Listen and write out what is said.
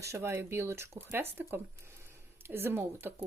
Вишиваю білочку хрестиком, зимову таку.